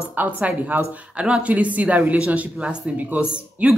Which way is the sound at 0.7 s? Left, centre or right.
Right.